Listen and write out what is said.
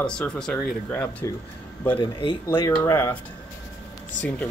Of surface area to grab to, but an 8-layer raft seemed to